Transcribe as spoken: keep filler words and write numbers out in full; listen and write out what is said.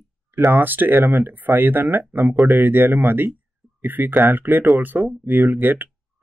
Last element five തന്നെ നമുക്കിവിടെ എഴുതിയാലും മതി. If you calculate also, we will get.